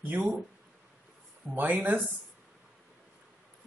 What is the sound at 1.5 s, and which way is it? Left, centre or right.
Speech, right.